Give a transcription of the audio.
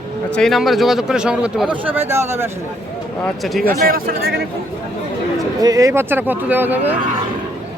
আচ্ছা, এই নাম্বারে যোগাযোগ করে সংগ্রহ করতে পারবো? অবশ্যই ভাই, দেওয়া যাবে আসলে। আচ্ছা, ঠিক আছে। এই বাচ্চাটা দেখেন একটু। এই বাচ্চাটা কত দেওয়া যাবে?